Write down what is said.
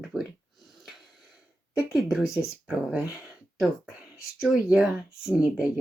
Дворі. Такі, друзі, справи. Так, що я снідаю?